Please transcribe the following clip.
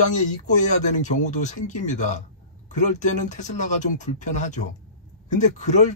입고해야 되는 경우도 생깁니다. 그럴 때는 테슬라가 좀 불편하죠. 근데 그럴